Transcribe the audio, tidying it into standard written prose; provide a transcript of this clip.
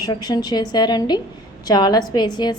Construction చేశారండి. చాలా spacious.